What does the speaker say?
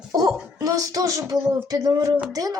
О, у нас теж було під номером 1.